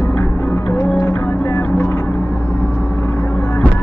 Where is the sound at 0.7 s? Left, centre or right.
Left.